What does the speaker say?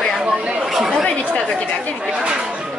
食べに来た時だけに決まってる。